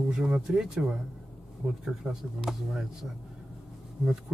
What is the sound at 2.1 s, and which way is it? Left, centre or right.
Speech, centre.